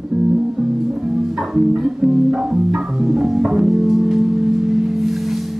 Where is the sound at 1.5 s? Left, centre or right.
Centre.